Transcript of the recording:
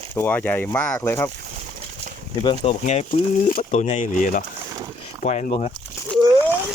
ตัวใหญ่มากเลยครับ นี่เบิ่งตัวบักใหญ่ปื้อตัวใหญ่เลยเนาะปล่อยมันบ่ฮะ